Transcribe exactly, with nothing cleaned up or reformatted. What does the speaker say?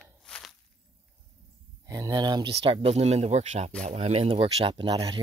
And then I'm just start building them in the workshop. That way I'm in the workshop and not out here.